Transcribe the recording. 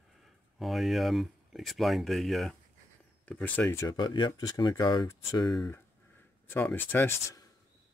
I explained the procedure. But yep, just going to go to tightness test.